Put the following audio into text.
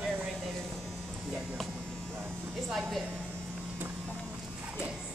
Right there. Yeah. It's like that. Yes.